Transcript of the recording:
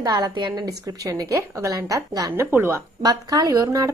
දාලා තියන්න ඩිස්ක්‍රිප්ෂන් එකේ ඔයගලන්ටත් ගන්න පුළුවන්. බත් කාලා ඉවර වුණාට.